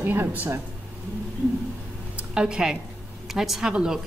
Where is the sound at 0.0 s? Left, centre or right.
Right.